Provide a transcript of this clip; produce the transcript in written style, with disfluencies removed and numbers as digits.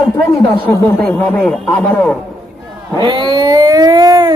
প্রেমী দর্শক বলতেই হবে। আবারও।